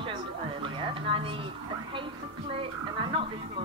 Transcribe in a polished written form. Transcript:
Showed us earlier, and I need a paper clip, and I'm not this.